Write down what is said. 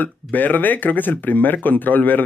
Verde, creo que es el primer control verde.